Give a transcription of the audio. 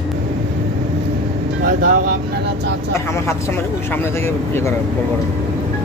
ভাই দাও আপনারা চাচা। আমার হাতের সামনে, ওই সামনে থেকে ইয়ে করো, বল করো।